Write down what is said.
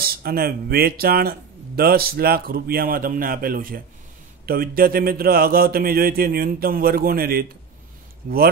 અને વેચાણ 10 લાખ રૂપિયામાં તમને આપેલું છે. તો વિદ્યાર્થી મિત્રો, અગાઉ તમે જોઈ હતી ન્યૂનતમ વર્ગોની રીત.